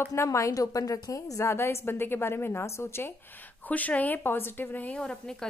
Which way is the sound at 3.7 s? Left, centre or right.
Left.